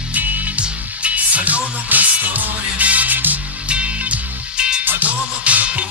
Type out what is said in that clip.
В соленом просторе, а дома.